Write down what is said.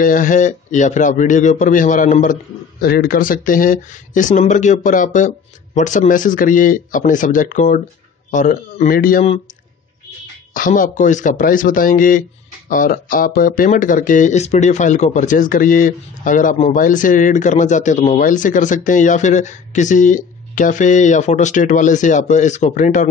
गया है, या फिर आप वीडियो के ऊपर भी हमारा नंबर रीड कर सकते हैं। इस नंबर के ऊपर आप व्हाट्सएप मैसेज करिए अपने सब्जेक्ट कोड और मीडियम, हम आपको इसका प्राइस बताएंगे और आप पेमेंट करके इस PDF file को परचेज़ करिए। अगर आप मोबाइल से रीड करना चाहते हैं तो मोबाइल से कर सकते हैं, या फिर किसी कैफ़े या फ़ोटो स्टेट वाले से आप इसको प्रिंट आउट।